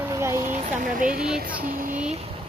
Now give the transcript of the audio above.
Guys, আমরা বেরিয়েছি।